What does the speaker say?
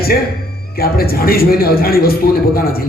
છે કે આપણે જાણી જોઈને અજાણી વસ્તુઓને પોતાના.